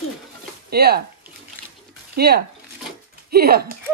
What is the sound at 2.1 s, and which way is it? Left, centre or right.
Speech, right.